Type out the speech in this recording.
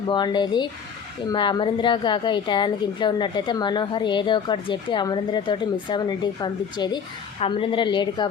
బాగుండేది. అమరేంద్ర కాక ఈ టయానికి ఇంట్లో ఉన్నట్టయితే మనోహర్ ఏదో ఒకటి చెప్పి అమరేంద్రతోటి మిస్సమ్మని ఇంటికి పంపించేది. అమరేంద్ర లేడు.